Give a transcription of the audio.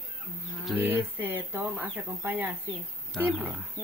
Sí. Y se toma, se acompaña así. Simple.